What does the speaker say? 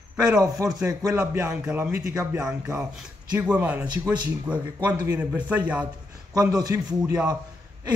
Però forse quella bianca, la mitica bianca, 5 mana, 5-5, che quando viene bersagliato, quando si infuria,